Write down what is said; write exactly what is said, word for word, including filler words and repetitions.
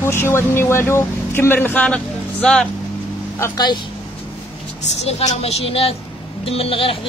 كلشي ودني والو كمر نخانق زار اقايش سخسين خانق ماشينات دم غير.